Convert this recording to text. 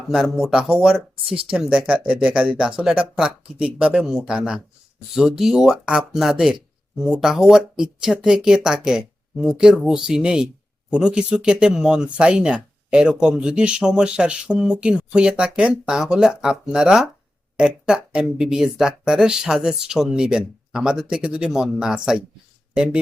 আপনার মোটা হওয়ার সিস্টেম দেখা দেখা দিতে, আসলে এটা প্রাকৃতিকভাবে মোটা না। যদিও আপনাদের মোটা হওয়ার ইচ্ছা থেকে থাকে, মুখের রুচি নেই, কোনো কিছু খেতে মন চাই না, এরকম যদি সমস্যার সম্মুখীন হয়ে থাকেন তাহলে আপনারা একটা এমবিবিএস ডাক্তারের সাজেশন নেবেন। আমাদের থেকে যদি মন না চাই।